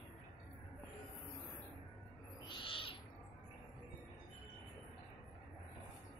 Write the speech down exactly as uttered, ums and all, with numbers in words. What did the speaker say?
(no speech)